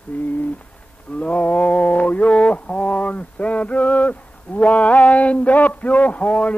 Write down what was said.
Sea. Blow your horn, Santa, wind up your horn.